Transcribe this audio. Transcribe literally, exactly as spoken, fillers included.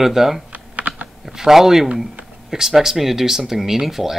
Them. It probably expects me to do something meaningful.